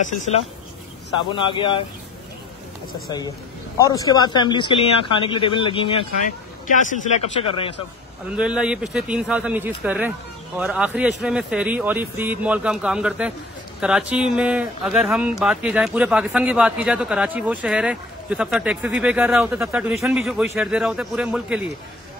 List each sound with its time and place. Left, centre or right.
1.3 s a man's voice: centre
3.7 s a man's voice: centre
8.4 s speech: centre